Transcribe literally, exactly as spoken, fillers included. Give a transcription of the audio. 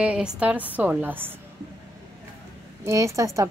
Estar solas. Esta está